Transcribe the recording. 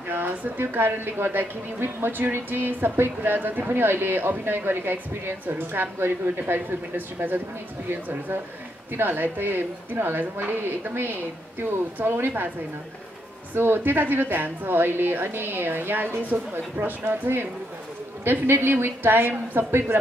सो त्यो कारणले गर्दाखेरि विथ मच्युरिटी सबै कुरा जति पनि अहिले अभिनय गरेका एक्सपिरियन्सहरू, काम गरेको नेपाली फिल्म इन्डस्ट्रीमा जति पनि एक्सपिरियन्सहरू छ, तिनीहरूलाई चाहिँ मैले एकदमै त्यो चलाउनै पाएको छैन। सो त्यतातिर ध्यान छ अहिले। अनि यहाँले सोध्नुभएको प्रश्न चाहिँ definitely with time सबै कुरा।